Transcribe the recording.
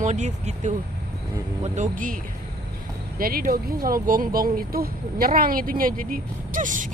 Modif gitu buat dogi. Jadi dogi kalau gonggong itu nyerang itunya, jadi cus.